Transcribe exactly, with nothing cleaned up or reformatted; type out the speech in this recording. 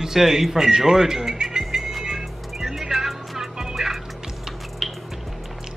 You said you from Georgia. The nigga I was on the phone with.